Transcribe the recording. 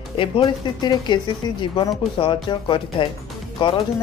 ଏଭଳି ସ୍ଥିତିରେ କେସିସି ଜୀବନକୁ ସହଜ କରିଥାଏ। କରଜ।